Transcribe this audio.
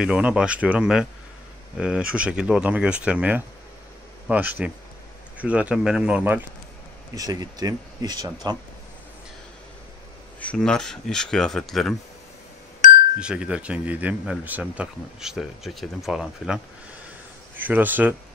Vloguna başlıyorum ve şu şekilde odamı göstermeye başlayayım. Şu zaten benim normal işe gittiğim iş çantam. Şunlar iş kıyafetlerim. İşe giderken giydiğim elbisem, takımı, işte ceketim falan filan. Şurası.